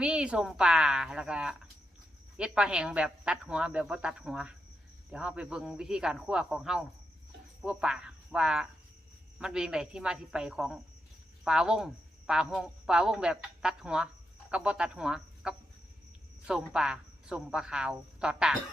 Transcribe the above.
มีส้มปลาแล้วก็ เฮ็ดปลาแห้งแบบตัดหัวแบบบ่ตัดหัว เดี๋ยวเราไปเบิ่งวิธีการคั่วของเฮา คั่วปลาว่า มันเป็นจั่งใดที่มาที่ไปของ ปลาวงปลาหงปลาวงแบบตัดหัว กับบ่ตัดหัวกับ ส้มปลาส้มปลาขาวต่อต่าง